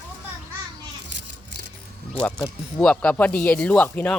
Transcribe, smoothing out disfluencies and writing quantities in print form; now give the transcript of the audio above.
บวบกับพอดีลวกพี่น้อง